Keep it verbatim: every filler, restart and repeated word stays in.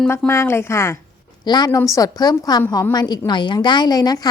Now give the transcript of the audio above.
มากๆเลยค่ะ ราดนมสดเพิ่มความหอมมันอีกหน่อยยังได้เลยนะคะ